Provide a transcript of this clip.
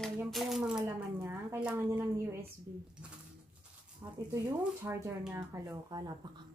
Yan po yung mga laman niya. Kailangan niya ng USB. At ito yung charger niya, kaloka. Napaka